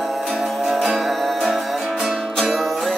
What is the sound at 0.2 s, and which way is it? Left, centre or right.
Music, centre.